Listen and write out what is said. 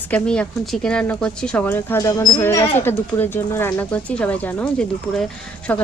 আজকে আমি এখন চিকেন রান্না করছি। সকালের খাওয়া দাওয়া আমাদের হয়ে গেছে, এটা দুপুরের জন্য রান্না করছি। সবাই জানো যে দুপুরে সকাল।